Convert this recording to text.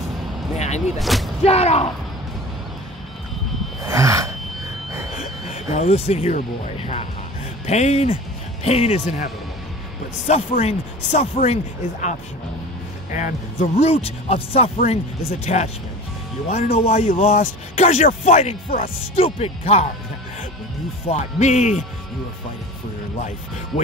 Man, I need that. Shut up! Now listen here, boy. Pain is inevitable, but suffering is optional. And the root of suffering is attachment. You want to know why you lost? Because you're fighting for a stupid card. When you fought me, you were fighting for your life. When